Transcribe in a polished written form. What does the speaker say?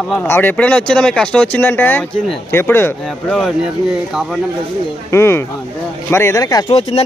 ఆవిడ ఎప్పుడైనా వచ్చిందా మీకు కష్టం వచ్చిందంటే? వచ్చింది. ఎప్పుడు? ఎప్పుడో కాపాడినప్పుడు వచ్చింది. మరి ఏదైనా కష్టం వచ్చిందంటే.